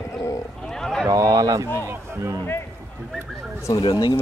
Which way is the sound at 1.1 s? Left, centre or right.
Right.